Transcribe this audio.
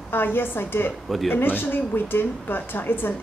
Yes, I did. What do you apply? Initially, we didn't, but it's an